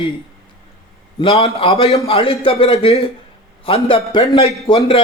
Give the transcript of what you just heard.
நான் அபயம் அளித்த பிறகு அந்த பெண்ணை கொன்ற.